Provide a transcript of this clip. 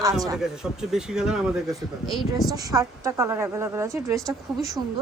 আমাদের কাছে সবচেয়ে বেশি কালার আমাদের কাছে পাবেন। এই ড্রেসটা 60টা কালার অ্যাভেলেবেল আছে। ড্রেসটা খুবই সুন্দর।